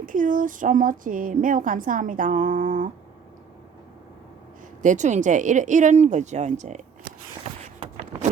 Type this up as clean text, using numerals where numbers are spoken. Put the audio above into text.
You so much. 매우 감사합니다. 대충 이제 이런 거죠. 이제.